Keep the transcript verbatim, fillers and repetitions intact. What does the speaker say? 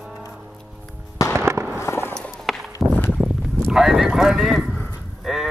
חיילים, חיילים!